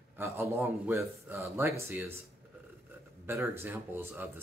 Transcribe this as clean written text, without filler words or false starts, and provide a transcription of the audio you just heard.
Along with Legacy is better examples of the